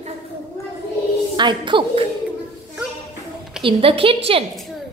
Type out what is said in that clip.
I cook in the kitchen.